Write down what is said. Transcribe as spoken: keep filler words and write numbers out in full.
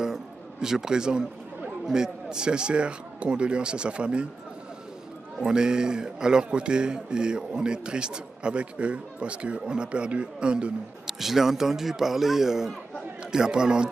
Je présente mes sincères condoléances à sa famille. On est à leur côté et on est triste avec eux parce qu'on a perdu un de nous. Je l'ai entendu parler euh, il n'y a pas longtemps.